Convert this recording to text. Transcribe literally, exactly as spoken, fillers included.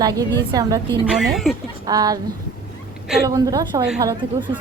লাগিয়ে দিয়েছে আমরা তিন বোনে। আর চলো বন্ধুরা, সবাই ভালো থেকো, সুস্থ।